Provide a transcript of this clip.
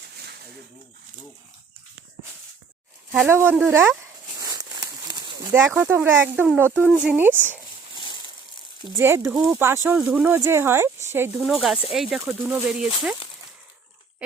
Hello বন্ধুরা, দেখো তোমরা একদম নতুন জিনিস, যে ধূপ আসল ধুনো যে হয় সেই ধুনো গাছ। এই দেখো ধুনো বেরিয়েছে।